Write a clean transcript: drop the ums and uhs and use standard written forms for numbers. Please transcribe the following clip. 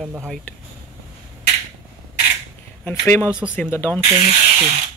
On the height. And frame also same, the down frame is same.